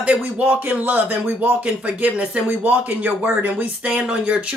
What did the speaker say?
That we walk in love and we walk in forgiveness and we walk in your word and we stand on your truth.